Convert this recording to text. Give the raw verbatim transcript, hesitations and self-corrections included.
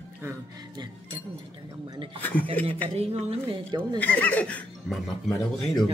À, nè, chấm này cho ông bà này. Cà nhà cà ri ngon lắm nè, chỗ này. Mà mập mà đâu có thấy được.